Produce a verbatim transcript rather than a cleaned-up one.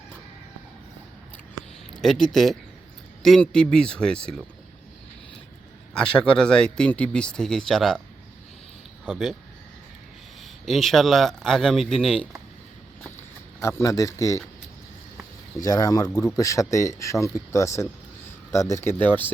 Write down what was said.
এটিতে তিনটি বীজ হয়েছিল। আশা করা যায় তিনটি বীজ থেকেই চারা হবে ইনশাল্লাহ। আগামী দিনে আপনাদেরকে, যারা আমার গ্রুপের সাথে সম্পৃক্ত আছেন, তাদেরকে দেওয়ার।